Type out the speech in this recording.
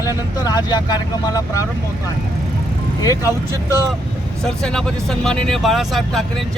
झाल्यानंतर आज या कार्यक्रमाला प्रारंभ होतो आहे. एक औचित्य सरसेनापती सन्माननीय बाळासाहेब ठाकरेंच्या.